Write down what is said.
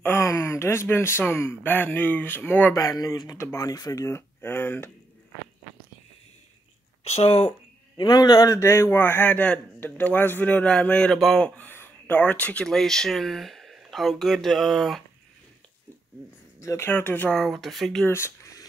There's been some bad news, more bad news with the Bonnie figure, and so you remember the other day where I had that the last video that I made about the articulation, how good the characters are with the figures.